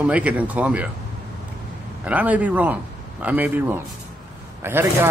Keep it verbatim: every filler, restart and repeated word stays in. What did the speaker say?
Make it in Colombia. And I may be wrong. I may be wrong. I had a guy.